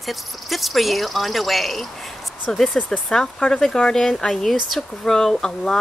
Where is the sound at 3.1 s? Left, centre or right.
Left.